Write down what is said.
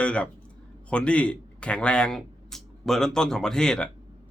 อกับ คนที่แข็งแรง เบอร์ต้นๆของประเทศอ่ะ